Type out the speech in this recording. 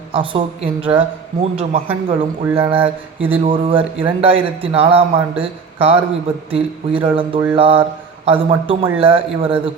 அசோக் என்ற 3 மகன்களும் உள்ளனர். இதில் ஒருவர் 2004ஆம் ஆண்டு கார் விபத்தில் உயிரிழந்துள்ளார். அது மட்டுமல்ல, இவரது.